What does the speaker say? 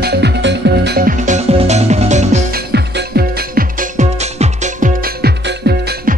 (no speech)